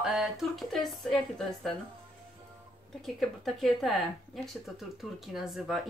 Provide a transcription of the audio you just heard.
Turki to jest, jaki to jest ten? Takie te, jak się to turki nazywa?